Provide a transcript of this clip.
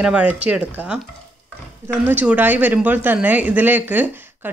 ഇങ്ങനെ വഴറ്റിയെടുക്കാം. ഇതൊന്ന് ചൂടായി വരുമ്പോൾ തന്നെ ഇതിലേക്ക്